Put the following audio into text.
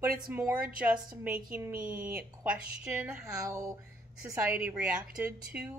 But it's more just making me question how society reacted to